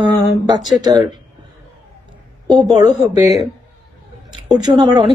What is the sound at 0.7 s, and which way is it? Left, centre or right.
Speech, centre.